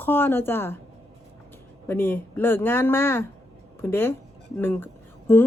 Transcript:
คอเนาะจ้า บัดนี้เลิกงานมาพุ้นเด้ นึ่ง หุง